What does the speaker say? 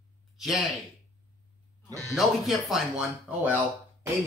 J. Nope. No, he can't find one. Oh well. Amy.